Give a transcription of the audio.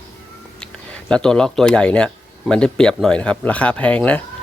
แล้วตัวล็อกตัวใหญ่เนี่ยมันได้เปรียบหน่อยนะครับ ราคาแพงนะ